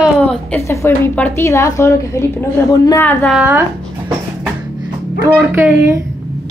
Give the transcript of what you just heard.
Esta fue mi partida, solo que Felipe no grabó nada. Porque.